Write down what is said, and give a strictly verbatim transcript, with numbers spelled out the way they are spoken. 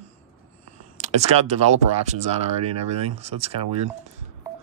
It's got developer options on already and everything, so it's kind of weird.